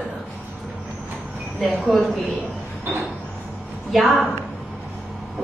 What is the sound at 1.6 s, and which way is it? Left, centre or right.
Speech, centre.